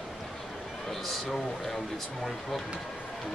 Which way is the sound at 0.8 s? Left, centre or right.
Centre.